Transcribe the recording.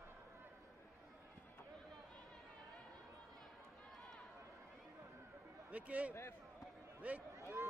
Vicky! Vic!